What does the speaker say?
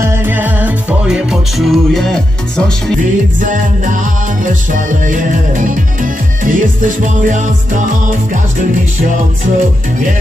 Twoje poczuję, coś widzę, nagle szaleję. Jesteś moją wiosną w każdym miesiącu.